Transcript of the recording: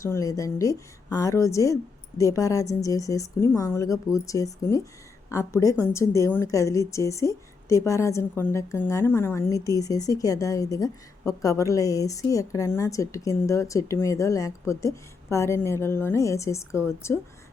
లేదండి. ఆ రోజే దీపారాధన చేసేసుకుని మామూలుగా పూజ చేసుకుని అప్పుడే కొంచెం దేవుణ్ణి కదిలిచ్చేసి దీపారాధన కొండెక్కంగానే మనం అన్నీ తీసేసి యథావిధిగా ఒక కవర్లో వేసి ఎక్కడన్నా చెట్టు కిందో చెట్టు మీదో లేకపోతే పారే నీళ్ళల్లోనే వేసేసుకోవచ్చు.